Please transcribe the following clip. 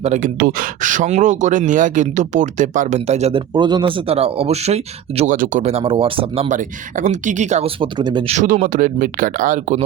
আপনারা কিন্তু সংগ্রহ করে নিয়ে কিন্তু পড়তে পারবেন। তাই যাদের প্রয়োজন আছে তারা অবশ্যই যোগাযোগ করবেন আমার হোয়াটসঅ্যাপ নাম্বারে। এখন কি কি কাগজপত্র নেবেন? শুধুমাত্র এডমিট কার্ড, আর কোনো